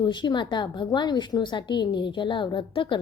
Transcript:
तुळशी माता भगवान विष्णूसाठी निर्जला व्रत करते.